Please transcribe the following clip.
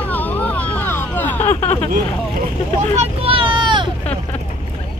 我快挂了。